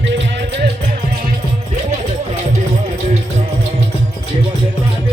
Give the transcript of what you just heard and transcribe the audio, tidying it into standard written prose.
Deva Dutta, Deva Dutta, Deva Dutta, Deva Dutta.